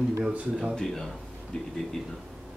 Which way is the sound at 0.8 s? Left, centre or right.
Centre.